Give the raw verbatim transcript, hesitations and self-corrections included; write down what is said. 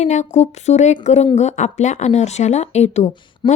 ना खूप सुरेख रंग आपल्या अनारशाला येतो.